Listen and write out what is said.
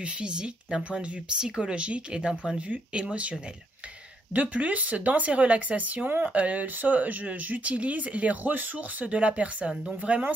Physique, d'un point de vue psychologique et d'un point de vue émotionnel. De plus, dans ces relaxations, j'utilise les ressources de la personne. Donc vraiment,